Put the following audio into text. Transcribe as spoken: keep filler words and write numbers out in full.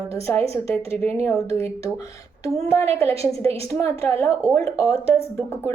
ಅವ್ರದ್ದು, ಸಾಯಿ ಸುತೆ ತ್ರಿವೇಣಿ ಅವ್ರದ್ದು ಇತ್ತು. ತುಂಬಾ ಕಲೆಕ್ಷನ್ಸ್ ಇದೆ. ಇಷ್ಟು ಮಾತ್ರ ಅಲ್ಲ, old authors book ಕೂಡ.